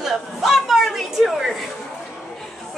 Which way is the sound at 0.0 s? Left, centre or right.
Centre.